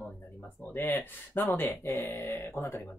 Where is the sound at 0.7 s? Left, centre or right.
Left.